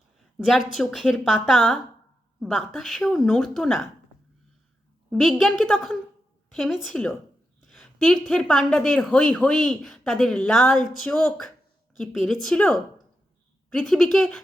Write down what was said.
যার চোখের পাতা বাতাসেও নড়ত না। বিজ্ঞান কি তখন থেমেছিল? তীর্থের পাণ্ডাদের হৈ হৈ, তাদের লাল চোখ কি পেরেছিল পৃথিবীকে?